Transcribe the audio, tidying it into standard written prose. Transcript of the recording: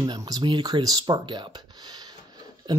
Them because we need to create a spark gap. And